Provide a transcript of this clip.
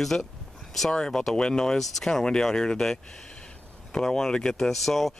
Used it. Sorry about the wind noise. It's kind of windy out here today, but I wanted to get this. So